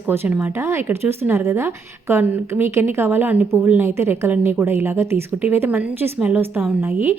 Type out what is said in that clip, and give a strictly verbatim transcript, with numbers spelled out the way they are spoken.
అనమాట. ఇక్కడ చూస్తున్నారు కదా, మీకు ఎన్ని కావాలో అన్ని పువ్వులను అయితే రెక్కలన్నీ కూడా ఇలాగా తీసుకుంటే ఇవైతే మంచి స్మెల్ వస్తూ ఉన్నాయి.